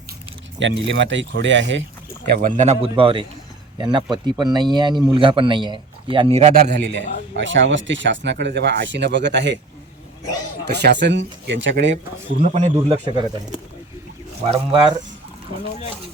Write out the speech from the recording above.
या निलिमाताई खोडे आहे, त्या वंदना बुधबावरे यांना पती पण नाही आहे आणि मुलगा पण नाही आहे. या निराधार झालेले आहे. अशा अवस्थेत शासनाकडे जेव्हा आशेनं बघत आहे तर शासन यांच्याकडे पूर्णपणे दुर्लक्ष करत आहे. वारंवार.